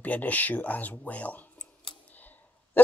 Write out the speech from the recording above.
Be an issue as well.